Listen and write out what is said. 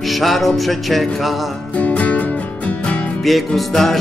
Szaro przecieka w biegu zdarzeń.